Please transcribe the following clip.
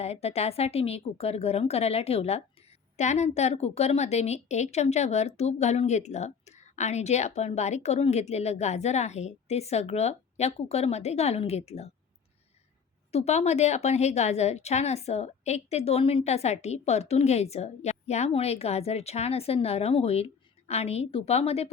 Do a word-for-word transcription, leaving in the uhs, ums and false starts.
आहे, तर त्यासाठी मी कुकर गरम करायला ठेवला. त्यानंतर कुकरमध्ये मी एक चमचाभर तूप घालून घेतलं आणि जे आपण बारीक करून घेतलेलं गाजर आहे ते सगळं या कुकरमध्ये घालून घेतलं. तुपामध्ये आपण हे गाजर छान असं एक ते दोन मिनिटासाठी परतून घ्यायचं. यामुळे गाजर छान असं नरम होईल आणि तुपामध्ये.